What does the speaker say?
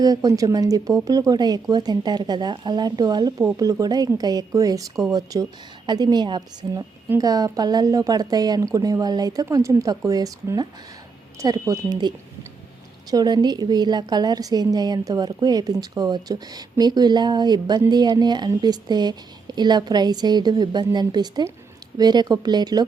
కొంచెంమంది పోపులు కూడా ఎక్కువ తింటారు కదా, అలాంటి వాళ్ళు పోపులు కూడా ఇంకా ఎక్కువ వేసుకోవచ్చు, అది మీ ఆప్షన్. ఇంకా పళ్ళల్లో పడతాయి అనుకునే వాళ్ళైతే కొంచెం తక్కువ వేసుకున్నా సరిపోతుంది. చూడండి, ఇవి ఇలా కలర్ చేంజ్ అయ్యేంత వరకు వేపించుకోవచ్చు. మీకు ఇలా ఇబ్బంది అని అనిపిస్తే, ఇలా ఫ్రై చేయడం ఇబ్బంది అనిపిస్తే వేరొక ప్లేట్లో.